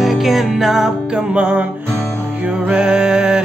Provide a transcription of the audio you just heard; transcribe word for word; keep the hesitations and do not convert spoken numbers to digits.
Waking up, come on, are you ready?